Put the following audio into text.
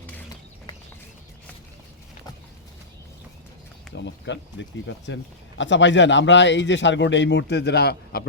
চমৎকার, দেখতেই পাচ্ছেন। আচ্ছা ভাইজান, আমরা এই যে ষাঁড় গরুটা এই মুহূর্তে যারা আপনার